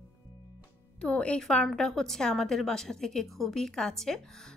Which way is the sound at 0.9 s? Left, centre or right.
Centre.